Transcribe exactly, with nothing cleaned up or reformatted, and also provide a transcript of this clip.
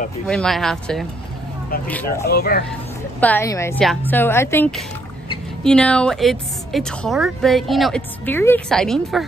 We might have to. Puppies are over. But anyways, yeah. So I think, you know, it's, it's hard, but you know, it's very exciting for